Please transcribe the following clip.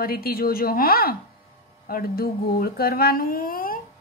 ફરીથી જોજો હો, અડધું ગોળ કરવાનું.